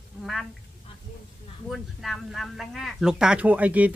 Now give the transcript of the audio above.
ប្រហែល4ឆ្នាំហ្នឹង។ លោកតាឈ្មោះអីគេ?